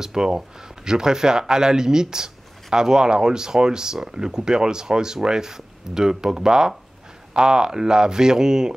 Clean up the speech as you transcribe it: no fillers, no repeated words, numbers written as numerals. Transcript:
Sport. Je préfère à la limite avoir la Rolls-Royce, le coupé Rolls-Royce Wraith de Pogba, à la Veyron.